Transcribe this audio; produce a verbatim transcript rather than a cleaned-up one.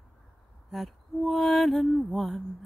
That one and one.